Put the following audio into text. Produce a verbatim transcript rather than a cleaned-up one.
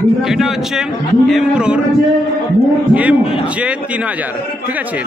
এটা হচ্ছে এমপ্রোর M J তিন হাজার, ঠিক আছে।